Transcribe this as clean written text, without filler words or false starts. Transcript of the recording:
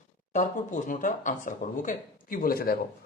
তারপর প্রশ্নটা আনসার করবো। ওকে, কি বলেছে দেখো।